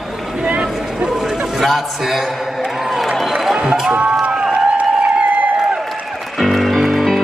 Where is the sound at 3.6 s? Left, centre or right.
Centre.